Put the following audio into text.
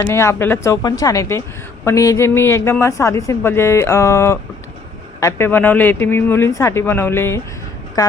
आणि आपल्याला चव पण छान येते. पण हे जे मी एकदम साधी सिंपल जे ॲपे बनवले ते मी मुलींसाठी बनवले.